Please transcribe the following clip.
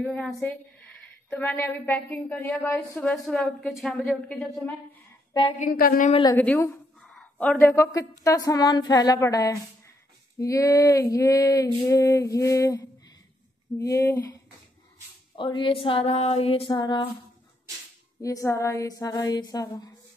यहाँ से। तो मैंने अभी पैकिंग करी है गाइस, सुबह सुबह उठ के 6 बजे उठ के जब से मैं पैकिंग करने में लग रही हूँ। और देखो कितना सामान फैला पड़ा है, ये और ये सारा, ये सारा, ये सारा, ये सारा, ये सारा।